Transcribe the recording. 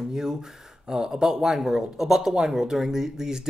You about the wine world during these